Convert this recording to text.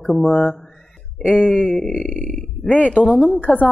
Bakımı ve donanım.